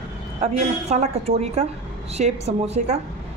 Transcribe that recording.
अब ये मसाला कचौरी का शेप समोसे का।